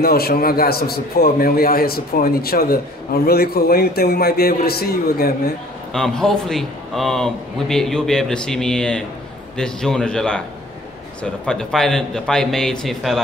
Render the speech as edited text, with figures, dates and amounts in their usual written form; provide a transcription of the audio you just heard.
No, show I got some support, man. We out here supporting each other. I'm really cool. When you think we might be able to see you again, man? Hopefully, you'll be able to see me in this June or July. So the fight May 18th fell.